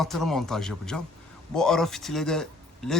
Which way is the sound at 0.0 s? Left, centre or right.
Centre.